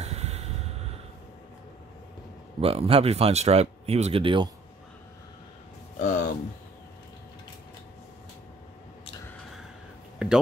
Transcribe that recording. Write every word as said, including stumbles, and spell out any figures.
But I'm happy to find Stripe. He was a good deal. Um, I don't.